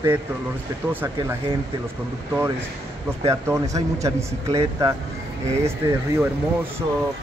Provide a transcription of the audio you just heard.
Lo respetuosa que es la gente, los conductores, los peatones, hay mucha bicicleta, este río hermoso.